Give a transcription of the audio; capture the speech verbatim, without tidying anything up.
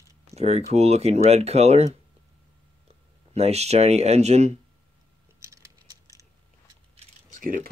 Very cool looking red color. Nice shiny engine. Let's get it.